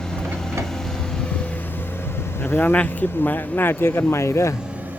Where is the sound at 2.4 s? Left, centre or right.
Left.